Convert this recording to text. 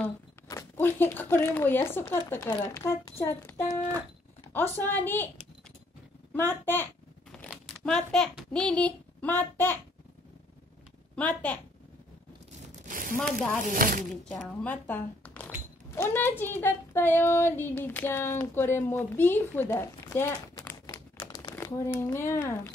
これも安かったから買っちゃった。お座り。待って。待って。リリ、待って。待って。まだあるよ、リリちゃん。また。同じだったよ、リリちゃん。これもビーフだって。これね。